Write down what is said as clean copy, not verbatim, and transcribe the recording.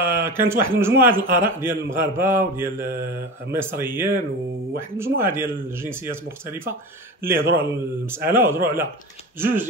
كانت واحد المجموعة ديال الآراء ديال المغاربة وديال المصريين وواحد المجموعة ديال الجنسيات مختلفة اللي هضروا على المسألة وهضروا على جوج.